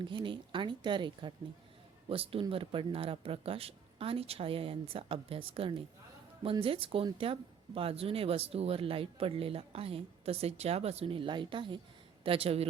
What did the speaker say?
घेणे आणि त्या रेखाटणे. वस्तूंवर पडणारा प्रकाश आणि छाया यांचा अभ्यास करणे, म्हणजेच कोणत्या बाजूने वस्तूवर लाईट पडलेला आहे, तसेच ज्या बाजूने लाईट आहे त्याच्या विरुद्ध.